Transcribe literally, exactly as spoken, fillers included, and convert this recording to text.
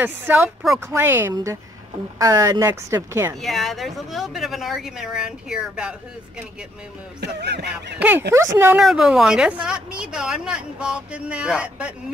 Self-proclaimed uh, next of kin. Yeah, there's a little bit of an argument around here about who's going to get Moo Moo if something happens. Okay, who's known her the longest? It's not me, though. I'm not involved in that. Yeah. But